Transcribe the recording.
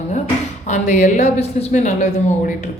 அந்த எல்லா பிஸ்னஸுமே நல்ல விதமாக ஓடிட்டுருக்கு.